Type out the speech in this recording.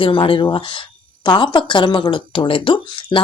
ಮಾಡಿರುವ ಪಾಪ ಕರ್ಮಗಳು ತೊಳೆದು.